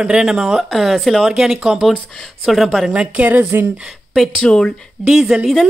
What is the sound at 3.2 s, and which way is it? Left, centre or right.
Speech, right.